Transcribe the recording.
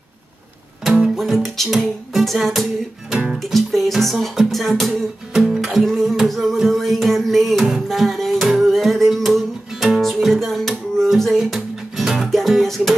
Wanna get your name tattooed, get your face a song tattooed. Got your memes over the way you got me, man, and you every move, sweeter than rosé. Got me asking.